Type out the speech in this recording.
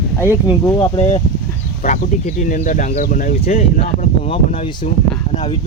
આ એક વીંગો આપણે પ્રાકૃતિક ખેતીની અંદર ડાંગર બનાવ્યું છે, એના આપણે પૌવા બનાવીશું અને આવી.